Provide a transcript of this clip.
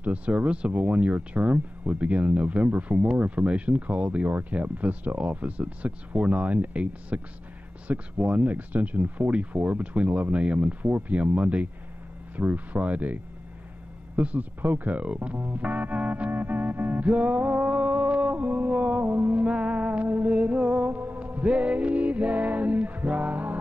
The service of a one-year term would begin in November. For more information, call the RCAP Vista office at 649-8661, extension 44, between 11 a.m. and 4 p.m. Monday through Friday. This is Poco. Go on, my little baby, and cry.